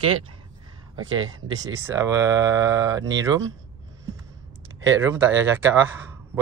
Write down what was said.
Sikit. Okay, this is our knee room. Headroom tak payah cakap lah.